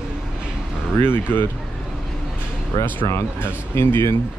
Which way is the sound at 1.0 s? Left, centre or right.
Left.